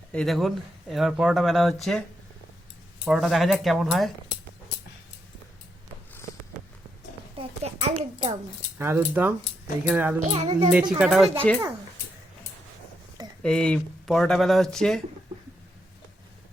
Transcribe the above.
এই দেখুন, এবার পরোটা বেলা হচ্ছে। পরোটা দেখা যাক কেমন হয়। আলুর দম। আলুর দম, এইখানে আলু লেচি কাটা হচ্ছে। এই পরোটা বেলা হচ্ছে।